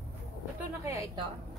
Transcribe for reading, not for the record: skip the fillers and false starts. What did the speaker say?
Ito na kaya ito?